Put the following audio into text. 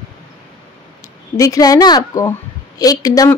दिख रहा है ना आपको, एकदम।